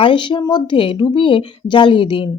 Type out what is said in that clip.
পায়েসের মধ্যে ডুবিয়ে জ্বালিয়ে দিন।